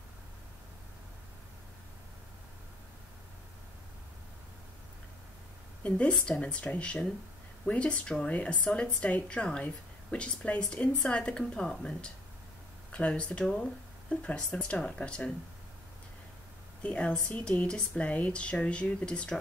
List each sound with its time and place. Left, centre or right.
5.9 s a woman's voice: centre
16.8 s a woman's voice: centre